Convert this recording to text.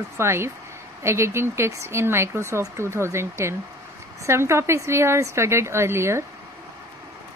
5, Editing Text in Microsoft 2010. Some topics we have studied earlier.